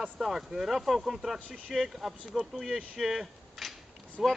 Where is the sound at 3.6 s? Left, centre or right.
Centre.